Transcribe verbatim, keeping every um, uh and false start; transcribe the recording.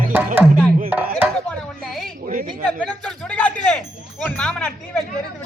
இறந்து போன உன்னை இந்த பிணம் சுடுகாட்டிலே உன் மாமனார் தீ வைத்து எரித்து.